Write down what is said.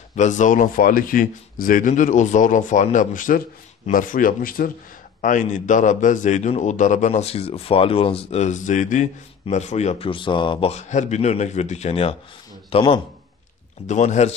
Ve zahir olan faili ki Zeyd'indir. O zahir olan faili ne yapmıştır? Merfu yapmıştır. Aynı darabe Zeydun, o darabe nasıl faili olan Zeyd'i merfu yapıyorsa. Bak her birine örnek verdik yani ya. Tamam. Divan her.